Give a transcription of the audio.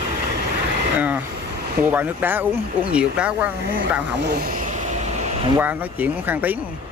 Mua bài nước đá uống, uống nhiều đá quá muốn đau họng luôn. Hôm qua nói chuyện cũng khang tiếng luôn.